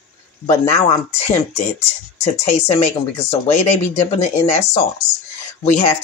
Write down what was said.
But now I'm tempted to taste and make them because the way they be dipping it in that sauce, we have